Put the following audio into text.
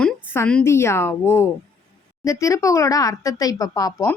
சந்தியாவோ. இந்த திருப்புகழோட அர்த்தத்தை இப்போ பார்ப்போம்.